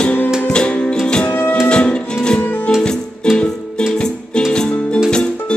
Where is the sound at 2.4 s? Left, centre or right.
Left.